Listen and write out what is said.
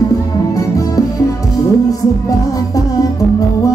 Kung sa bata kong.